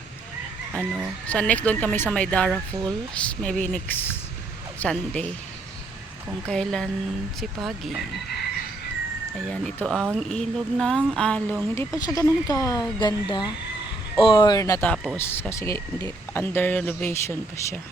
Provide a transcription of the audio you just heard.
Ano, sa next doon kami sa Maydara Falls, maybe next Sunday. Kung kailan si Paging. Ayan, ito ang ilog ng Along. Hindi pa siya ganun kaganda or natapos kasi hindi, under renovation pa siya.